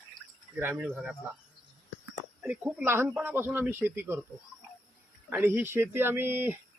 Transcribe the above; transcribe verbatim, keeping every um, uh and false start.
ग्रामीण भागातला आणि खूप लहानपणापासून आम्ही शेती करतो आणि ही शेती आम्ही.